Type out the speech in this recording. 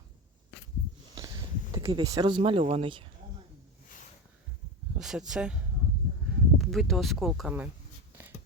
Такий весь розмальований. Все це побито осколками.